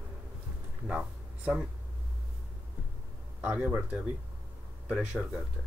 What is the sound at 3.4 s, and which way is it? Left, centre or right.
Speech, centre.